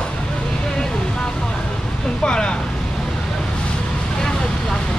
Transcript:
200啦。